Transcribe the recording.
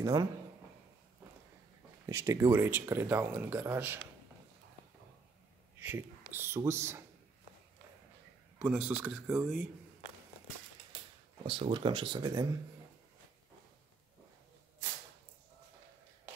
Continuăm. Niște găuri aici care dau în garaj. Și sus. Până sus cred că îi. O să urcăm și o să vedem.